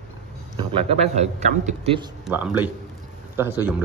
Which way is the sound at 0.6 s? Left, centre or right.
Right.